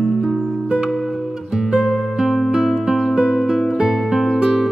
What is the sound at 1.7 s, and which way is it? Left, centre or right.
Music, centre.